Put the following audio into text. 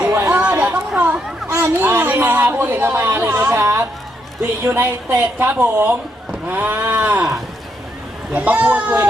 ด้วย เออเดี๋ยวต้องรอ นี่ นี่ไงครับพูดถึงก็มาเลยนะครับ The United ครับผม เดี๋ยวต้องพูดคุย